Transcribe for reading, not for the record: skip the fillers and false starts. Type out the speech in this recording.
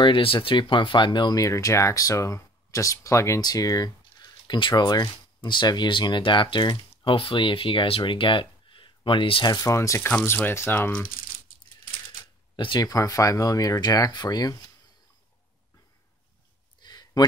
It is a 3.5 millimeter jack, so just plug into your controller instead of using an adapter. Hopefully, if you guys were to get one of these headphones, it comes with the 3.5 millimeter jack for you.